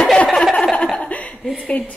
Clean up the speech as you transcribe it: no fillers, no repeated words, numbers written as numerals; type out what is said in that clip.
Let's go.